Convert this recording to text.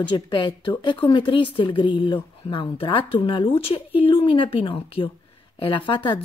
Geppetto e com'è triste il grillo, ma a un tratto una luce illumina Pinocchio. È la fata.